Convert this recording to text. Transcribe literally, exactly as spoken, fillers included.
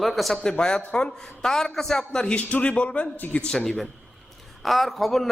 কাছে আপনি বায়াত হন, তার কাছে আপনার হিস্টোরি বলবেন, চিকিৎসা নেবেন। আর খবর।